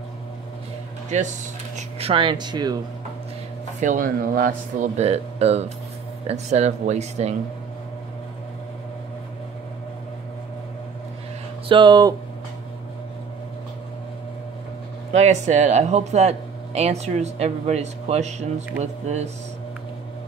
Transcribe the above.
Just trying to fill in the last little bit of, instead of wasting. So, like I said, I hope that answers everybody's questions with this.